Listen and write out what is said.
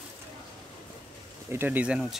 এটা ডিজাইন হচ্ছে।